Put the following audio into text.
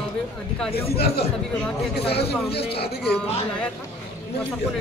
अधिकारियों को, सभी विभाग के अधिकारियों को हमने बुलाया था और सबको।